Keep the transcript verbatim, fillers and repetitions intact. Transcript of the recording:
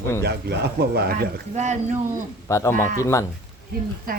อยากเหลือมาว่าอยาก ว่านุ่ง ปัดเอาหมองกินมัน ทิมใส่